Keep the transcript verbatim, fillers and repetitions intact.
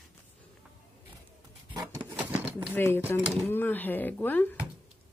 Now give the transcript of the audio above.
Veio também uma régua.